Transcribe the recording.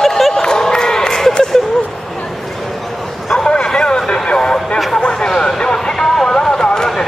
残り7分ですよ。残り7分。でも時間はまだまだあるんで。